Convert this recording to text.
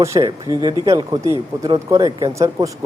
কোষে free radical ক্ষতি প্রতিরোধ করে ক্যান্সার কোষ।